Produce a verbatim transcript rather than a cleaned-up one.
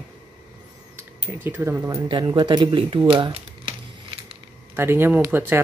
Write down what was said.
Kayak gitu teman-teman. Dan gue tadi beli dua. Tadinya mau buat share.